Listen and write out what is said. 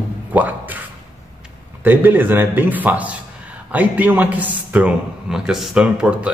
4. Até aí beleza, né? Bem fácil. Aí tem uma questão importante.